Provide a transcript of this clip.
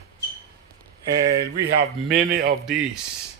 And we have many of these.